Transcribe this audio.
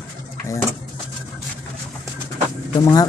Ayan. Ito mga